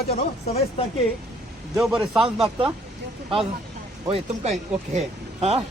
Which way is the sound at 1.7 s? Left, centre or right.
Centre.